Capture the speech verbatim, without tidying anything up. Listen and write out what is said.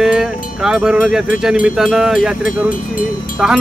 काळभैरवनाथ यात्रेच्या निमित्तानं यात्रेकरूंची तहान.